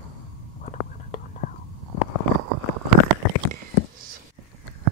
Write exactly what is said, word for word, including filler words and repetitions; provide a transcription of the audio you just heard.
What I'm gonna do now is.